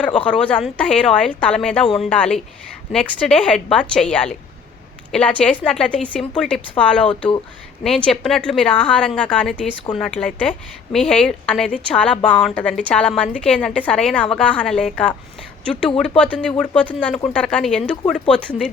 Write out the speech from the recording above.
ఒక రోజు అంతా హెయిర్ ఆయిల్ తల మీద ఉండాలి. Next day head bath చేయాలి. ఇలా చేసినట్లయితే ఈ simple tips follow అవుతూ నేను చెప్పినట్లు మీరు ఆహారంగా కానీ తీసుకున్నట్లయితే మీ హెయిర్ అనేది చాలా బాగుంటుందండి. చాలా మందికి ఏంటంటే సరైన అవగాహన లేక జుట్టు ఊడిపోతుంది ఊడిపోతుంది అనుకుంటారు, కానీ ఎందుకు ఊడిపోతుంది?